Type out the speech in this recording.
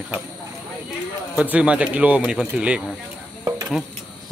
ครับ เพิ่นซื้อมาจากกิโลมื้อนี้เพิ่นถือเลขนะ